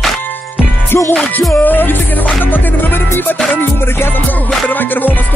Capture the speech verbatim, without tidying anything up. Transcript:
Come on, Judge. You thinking about the fucking remember me, but that I'm human. Gas, I'm gonna grab the microphone.